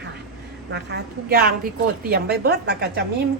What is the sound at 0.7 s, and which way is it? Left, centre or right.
A woman's voice, right.